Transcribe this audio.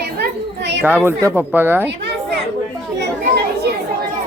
काय बोलतो पप्पा काय?